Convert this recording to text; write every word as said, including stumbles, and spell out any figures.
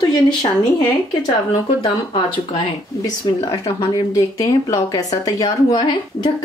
तो ये निशानी है कि चावलों को दम आ चुका है। बिस्मिल्लाहिर्रहमानिर्रहीम। देखते हैं पुलाव कैसा तैयार हुआ है। ढक्कन।